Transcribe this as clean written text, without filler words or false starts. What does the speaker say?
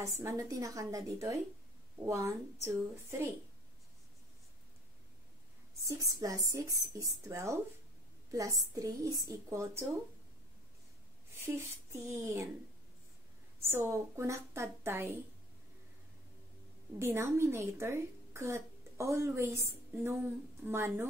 Mano ti nakanda ditoy? 1, 2, 3. 6 plus 6 is 12. Plus 3 is equal to 15. So, kunak tattay, denominator ket always no mano.